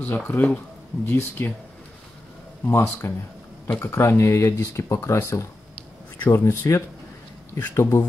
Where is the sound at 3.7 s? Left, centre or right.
Left.